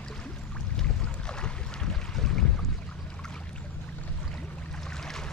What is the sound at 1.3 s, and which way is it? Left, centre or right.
Boat, left.